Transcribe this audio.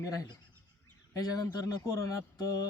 मी राहिलो. त्याच्यानंतर न कोरोनात.